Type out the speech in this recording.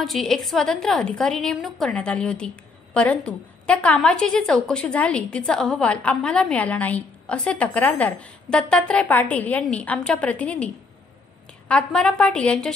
एक स्वतंत्र अधिकारी नेमणूक करण्यात आली होती, परंतु त्या कामाची जी चौकशी झाली तिचा अहवाल आम्हाला मिळाला नाही, असे तक्रारदार दत्तात्रय पाटील यांनी आमच्या प्रतिनिधी आत्माराम पाटील यांच्या.